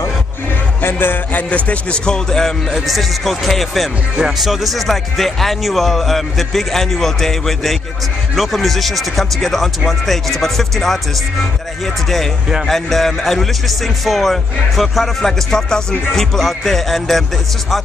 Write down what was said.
And the station is called KFM. Yeah. So this is like the big annual day where they get local musicians to come together onto one stage. It's about 15 artists that are here today. Yeah. And we literally sing for a crowd of like it's 12,000 people out there, and it's just.